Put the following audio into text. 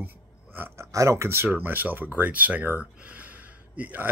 I don't consider myself a great singer.